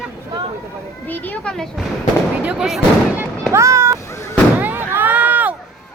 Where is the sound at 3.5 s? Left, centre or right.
Right.